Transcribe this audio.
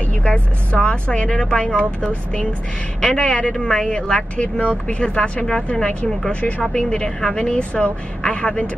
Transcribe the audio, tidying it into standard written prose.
You guys saw, so I ended up buying all of those things, and I added my Lactaid milk because last time Jonathan and I came grocery shopping, they didn't have any, so I haven't